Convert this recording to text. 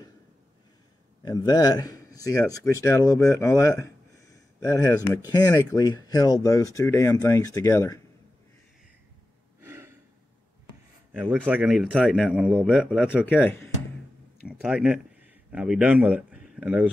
And that, see how it squished out a little bit and all that? That has mechanically held those two damn things together. And it looks like I need to tighten that one a little bit, but that's okay. I'll tighten it and I'll be done with it. And those